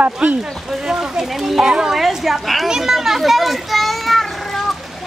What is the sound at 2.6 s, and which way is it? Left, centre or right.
Children playing, centre.